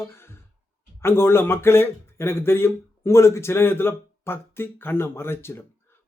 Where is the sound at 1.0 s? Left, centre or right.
Left.